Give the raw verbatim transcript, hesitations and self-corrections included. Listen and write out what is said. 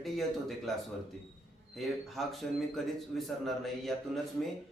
येत होते क्लासवरती. हे हा क्षण मी कधीच विसरणार नाही. यातूनच मी.